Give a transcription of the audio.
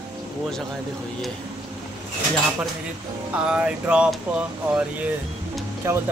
वो जगह है देखो ये, यहाँ पर मेरी आई ड्रॉप और ये क्या बोलते हैं।